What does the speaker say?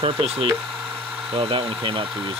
Purposely, well, that one came out too easy.